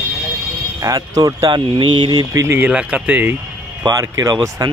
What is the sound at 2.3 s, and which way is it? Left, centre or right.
Speech, right.